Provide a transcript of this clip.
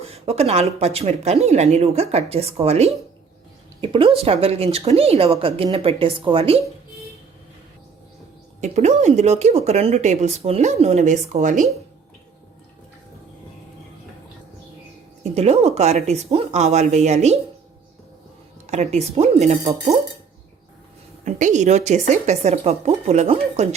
ఒక 4 పచ్చిమిరపకాయలు ఇలా నిలువుగా కట్ చేసుకోవాలి. ఇప్పుడు స్టవ్ వెలిగించుకొని ఇలా ఒక గిన్నె పెట్టేసుకోవాలి. ఇప్పుడు ఇందులోకి ఒక 2 టేబుల్ స్పూన్ల నూనె వేసుకోవాలి. ఇందులో ఒక అర టీ స్పూన్ ఆవాలు వేయాలి. అర టీ స్పూన్ మినపప్పు, అంటే ఈరోజు చేసే పెసరపప్పు పులగం కొంచెం.